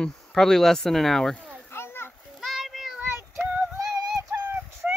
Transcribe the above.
Probably less than an hour. Maybe like 2 minutes or